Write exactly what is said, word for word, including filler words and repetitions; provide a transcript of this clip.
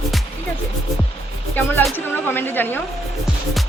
ঠিক আছে? কেমন লাগছে তোমরা কমেন্টে জানিও।